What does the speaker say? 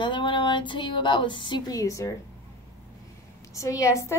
Another one I want to tell you about was Superuser. So yes,